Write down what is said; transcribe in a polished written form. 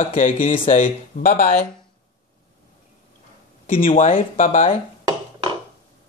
Okay, can you say bye-bye? Can you wave bye-bye?